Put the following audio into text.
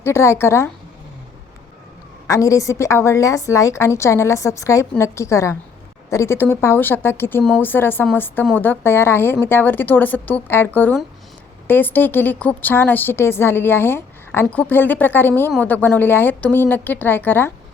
नक्की ट्राय करा आणि रेसिपी आवडल्यास लाईक आणि चॅनलला सबस्क्राईब नक्की करा. तर इथे तुम्ही पाहू शकता किती मऊसर असा मस्त मोदक तयार आहे. मी त्यावरती थोडंसं तूप ॲड करून टेस्टही केली. खूप छान अशी टेस्ट झालेली आहे आणि खूप हेल्दी प्रकारे मी मोदक बनवलेले आहेत. तुम्हीही नक्की ट्राय करा.